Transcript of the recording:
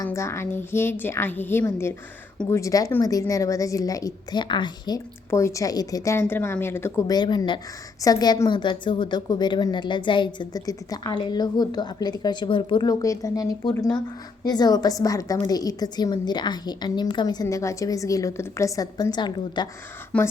सांगा. आणि हे जे आहे हे मंदिर गुजरातमधील नर्मदा जिल्हा इथे आहे, पोयचा येथे. त्यानंतर मग आम्ही आलो होतो कुबेर भंडार. सगळ्यात महत्त्वाचं होतं कुबेर भंडारला जायचं, तर ते तिथं आलेलो होतो. आपल्या तिकडचे भरपूर लोक येतात आणि पूर्ण म्हणजे जवळपास भारतामध्ये इथंच हे मंदिर आहे. आणि नेमकं आम्ही संध्याकाळच्या वेळेस गेलो होतो, तर प्रसाद पण चालू होता. मस्त.